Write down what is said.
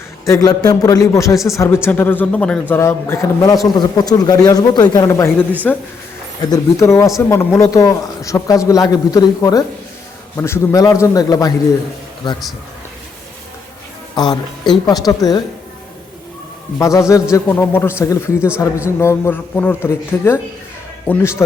এগুলা টেম্পোরারি বসাইছে সার্ভিস সেন্টারের জন্য, মানে যারা এখানে মেলা চলতেছে প্রচুর গাড়ি আসবো, তো এই কারণে বাহিরে দিছে। এদের ভিতরেও আছে, মানে মূলত সব কাজগুলো আগে ভিতরেই করে, মানে শুধু মেলার জন্য এগুলা বাহিরে রাখছে। আর এই পাশটাতে বাজাজের যে কোনো মোটরসাইকেল ফ্রিতে সার্ভিসিং নভেম্বর 15 তারিখ থেকে 19 তারিখ।